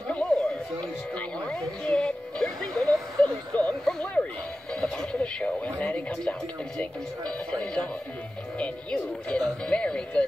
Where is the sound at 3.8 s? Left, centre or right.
Centre.